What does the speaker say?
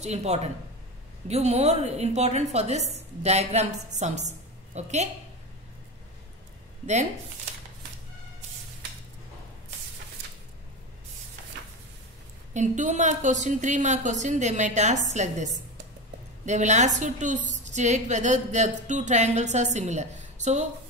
Important. Give more important for this diagram sums. Okay. Then in 2 mark question, 3 mark question, they might ask like this. They will ask you to state whether the two triangles are similar. So